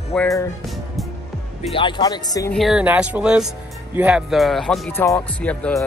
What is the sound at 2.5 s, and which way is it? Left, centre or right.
Speech, centre.